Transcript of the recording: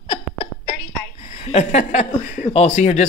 35. Oh, senior.